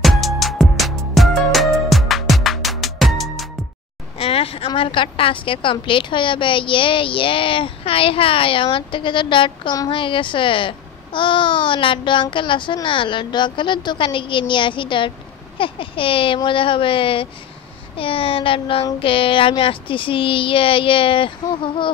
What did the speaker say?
আমার কার্ডটা আজকে কমপ্লিট হয়ে যাবে। ইয়ে ইয়ে, হাই হাই, আমার থেকে তো ডার্ট কম হয়ে গেছে। ও লাড্ডু আঙ্কেল আছে না, লাড্ডু আঙ্কেলের দোকানে গিয়ে নিয়ে আসি ডার্ট। হে হে, মজা হবে। লাড্ডু আঙ্কেল আমি আসতেছি। ইয়ে ইয়ে, হো হো হো।